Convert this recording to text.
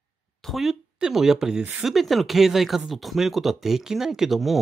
と言ってもやっぱりね、全ての経済活動を止めることはできないけども、